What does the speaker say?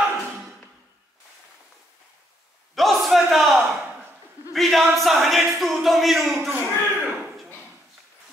Do sveta! Vydám sa hneď v túto minútu!